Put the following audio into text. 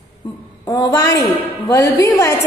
Vani Valabhi વાચા.